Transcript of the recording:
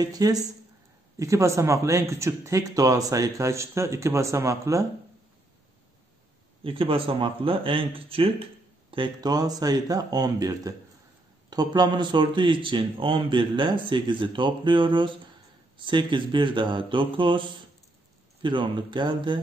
8. İki basamaklı en küçük tek doğal sayı kaçtı? İki basamaklı en küçük tek doğal sayı da 11'di. Toplamını sorduğu için 11 ile 8'i topluyoruz. 8 bir daha 9. Bir onluk geldi.